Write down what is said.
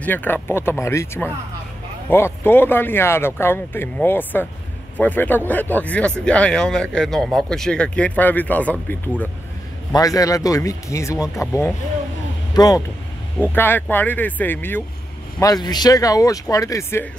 Capota marítima. Ó, toda alinhada, o carro não tem moça. Foi feito algum retoquezinho assim de arranhão, né? Que é normal, quando chega aqui a gente faz a visitação de pintura. Mas ela é 2015, o ano tá bom. Pronto, o carro é 46 mil, mas chega hoje 46,